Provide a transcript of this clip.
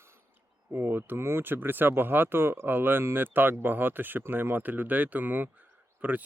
О, тому чебреця багато, але не так багато, щоб наймати людей, тому працюю.